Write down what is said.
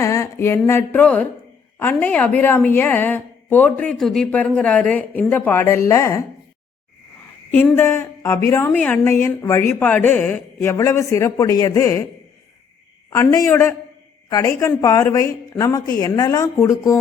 எண்ணற்றோர் அன்னை அபிராமிய போற்றி துதிப்பருங்கிறாரு இந்த பாடல்ல. இந்த அபிராமி அன்னையின் வழிபாடு எவ்வளவு சிறப்புடையது, அன்னையோட கடைக்கண் பார்வை நமக்கு என்னெல்லாம் கொடுக்கும்.